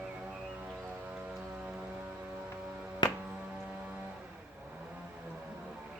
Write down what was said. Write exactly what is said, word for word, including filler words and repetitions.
(no speech)